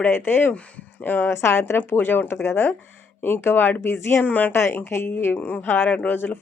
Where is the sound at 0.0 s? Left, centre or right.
Left.